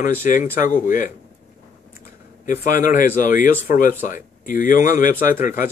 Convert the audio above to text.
많은 시행착오 후에 he finally has a useful website. 유용한 웹사이트를.